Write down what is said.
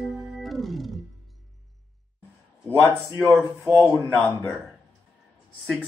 What's your phone number?